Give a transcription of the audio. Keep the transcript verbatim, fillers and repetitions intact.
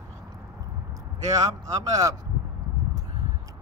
Yeah, I'm, I'm uh,